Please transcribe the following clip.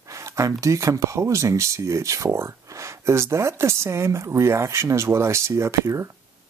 I'm decomposing CH4. Is that the same reaction as what I see up here?